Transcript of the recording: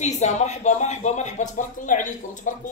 مرحبا مرحبا مرحبا، تبارك الله عليكم، تبارك.